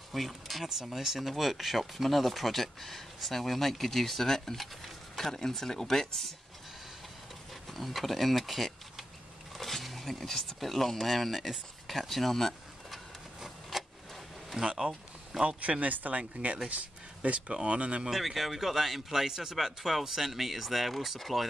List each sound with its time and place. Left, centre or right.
0.1 s speech: centre
0.7 s speech: centre
7.6 s speech: centre
9.5 s a sound: centre
10.6 s speech: centre
11.9 s a sound: centre
13.4 s a sound: centre
14.8 s a sound: centre
15.4 s speech: right
15.8 s speech: right
16.6 s speech: right
18.1 s speech: centre